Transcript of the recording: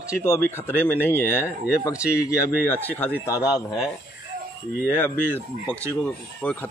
पक्षी तो अभी खतरे में नहीं है, ये पक्षी की अभी अच्छी खासी तादाद है। ये अभी पक्षी को कोई।